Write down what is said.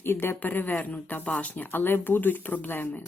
Іде перевернута башня, але будуть проблеми.